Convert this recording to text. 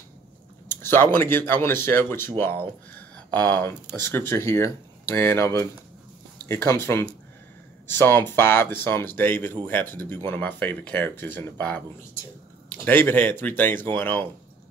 So I want to share with you all a scripture here, and it comes from Psalm 5, the psalmist David, who happens to be one of my favorite characters in the Bible. Me too. David had three things going on.